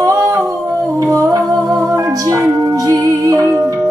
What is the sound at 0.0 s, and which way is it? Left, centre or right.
Humming, right.